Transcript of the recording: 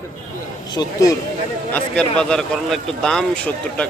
70। আজকের বাজার করলা একটু দাম 70 টাকা।